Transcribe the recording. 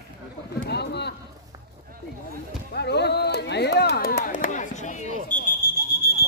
Calma. Parou. Aí, ó.